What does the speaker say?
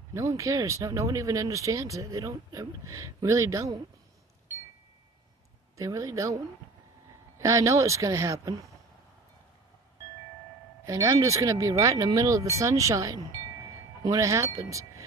No one cares. No one even understands it. They don't, really don't. They really don't. And I know it's going to happen. And I'm just going to be right in the middle of the sunshine when it happens.